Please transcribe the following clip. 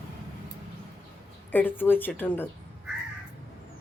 എടുത്തു വച്ചിട്ടുണ്ട്.